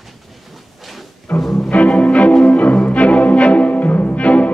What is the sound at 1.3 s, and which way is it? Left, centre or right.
Music, centre.